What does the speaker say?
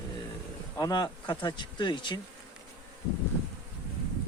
Ana kata çıktığı için.